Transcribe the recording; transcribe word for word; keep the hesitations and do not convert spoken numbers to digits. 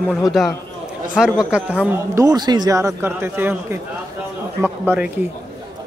हुदा। हर वक्त हम दूर से ही ज़ियारत करते थे उनके मकबरे की।